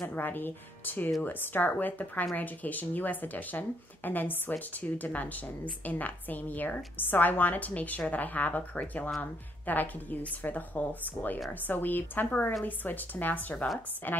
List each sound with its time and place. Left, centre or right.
0.1 s speech: left